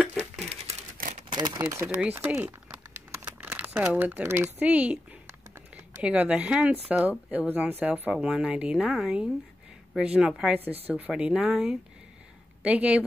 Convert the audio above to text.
Let's get to the receipt. So with the receipt, here go the hand soap. It was on sale for $1.99. Original price is $2.49. They gave